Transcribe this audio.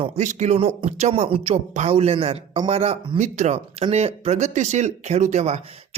20 કિલોનો ઊંચામાં ઊંચો ભાવ લેનાર અમારા મિત્ર અને પ્રગતિશીલ ખેડૂત એવા.